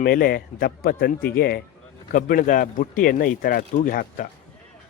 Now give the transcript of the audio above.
ಮೇಲೆ ದಪ್ಪ ತಂತಿಗೆ ಕಬ್ಬಿಣದ ಬುಟ್ಟಿಯನ್ನು ಈ ಥರ ತೂಗಿ ಹಾಕ್ತಾ.